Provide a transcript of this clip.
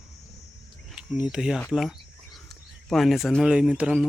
आणि इथं हे आपला पाण्याचा नळ आहे मित्रांनो.